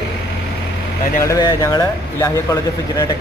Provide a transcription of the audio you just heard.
ഞങ്ങൾ Ilahia college of engineering.